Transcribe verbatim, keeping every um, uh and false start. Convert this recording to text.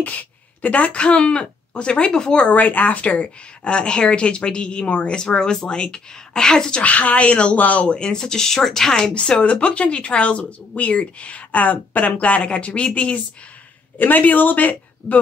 Did that come, was it right before or right after uh, Heritage by D E. Morris, where it was like, I had such a high and a low in such a short time. So the Book Junkie Trials was weird, um, but I'm glad I got to read these. It might be a little bit